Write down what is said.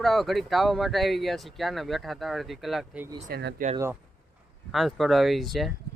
ઘડીક તાવા માટે આવી ગયા છે. ક્યારના બેઠા હતા, અડધી કલાક થઈ ગઈ છે ને અત્યારે તો સાંજ પડવા આવી છે.